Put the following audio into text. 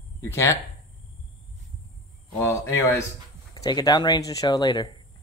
You can't? Well, anyways. Take it downrange and show later.